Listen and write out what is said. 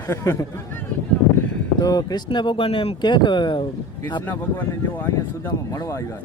તો કૃષ્ણ ભગવાન એમ કે કૃષ્ણ ભગવાનને જો અહીંયા સુદામા મળવા આવ્યા.